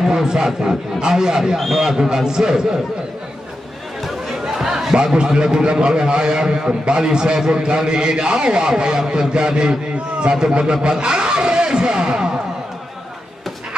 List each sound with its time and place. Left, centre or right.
0.0 s a man's voice: centre
4.6 s a sound: centre
4.9 s a man's voice: right